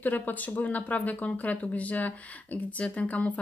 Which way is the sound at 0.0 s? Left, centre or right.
Left.